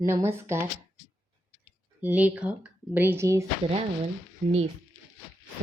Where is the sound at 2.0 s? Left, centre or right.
Centre.